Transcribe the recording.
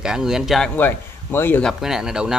Cả người anh trai cũng vậy, mới vừa gặp cái nạn là đầu năm.